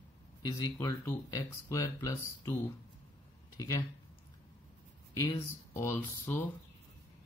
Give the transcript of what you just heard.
Is equal to x square plus 2, ठीक है, is also.